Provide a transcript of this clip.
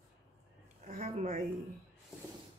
I have my.